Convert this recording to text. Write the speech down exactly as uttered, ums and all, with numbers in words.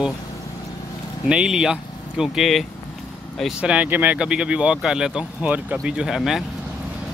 नहीं लिया, क्योंकि इस तरह है कि मैं कभी कभी वॉक कर लेता हूँ और कभी जो है मैं।